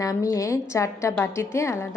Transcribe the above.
নামিয়ে 4টা বাটিতে আলাদা।